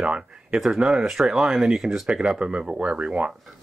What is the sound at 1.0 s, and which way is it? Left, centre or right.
Speech, centre.